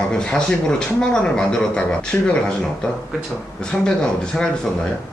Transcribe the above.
아, 그럼 40으로 1,000만 원을 만들었다가 700을 다시 넣었다? 그쵸. 300은 어디 생활비 썼나요?